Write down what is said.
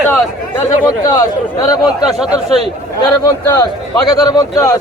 1350, 1350, 1700, 1350, বাঘে 1350।